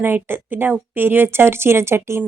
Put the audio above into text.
പിന്നെ ഉപ്പേരി വെച്ച ഒരു ചീനച്ചട്ടി.